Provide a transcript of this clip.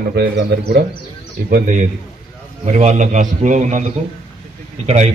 ప్రజలందరికీ కూడా ఇబ్బంది అయ్యేది. మరి వాళ్ళకు ఆ స్పృహ ఉన్నందుకు ఇక్కడ.